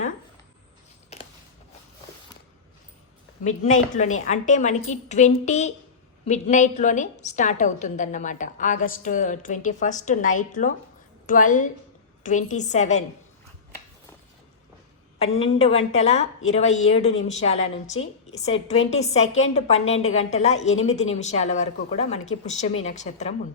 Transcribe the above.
Mid నైట్లోనే, అంటే మనకి 20 mid నైట్లోనే start అవుతుందన్నమాట. ఆగస్టు 21 నైట్లో 12:27, 12 గంటల 27 నిమిషాల నుంచి 22 12 గంటల 8 నిమిషాల వరకు కూడా మనకి పుష్యమి నక్షత్రం ఉంటుంది.